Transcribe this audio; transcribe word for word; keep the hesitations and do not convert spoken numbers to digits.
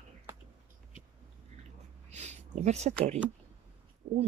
Vărsătorii.